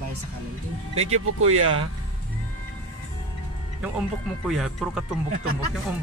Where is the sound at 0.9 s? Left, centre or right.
Right.